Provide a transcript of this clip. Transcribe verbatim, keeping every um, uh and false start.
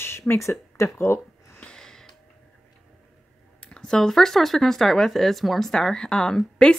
Makes it difficult. So the first horse we're going to start with is Warm Star. Um, basically,